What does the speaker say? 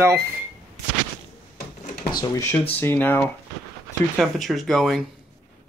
So we should see now two temperatures going.